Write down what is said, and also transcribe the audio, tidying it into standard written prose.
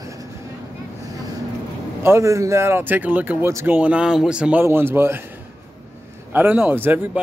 Other than that, I'll take a look at what's going on with some other ones, but I don't know. Is everybody